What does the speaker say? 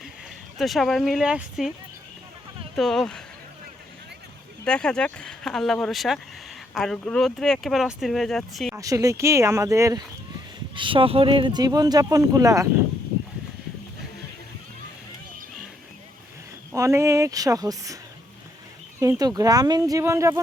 তো সবাই মিলে আসছি, তো দেখা যাক, আল্লাহ ভরসা। আর রোদ্রে একেবারে অস্থির হয়ে যাচ্ছি। আসলে কি আমাদের শহরের জীবনযাপনগুলা অনেক সহজ, কিন্তু গ্রামীণ জীবনযাপন।